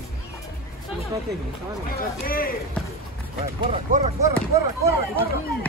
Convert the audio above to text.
Corra, corra, corra, corra, corra, corra.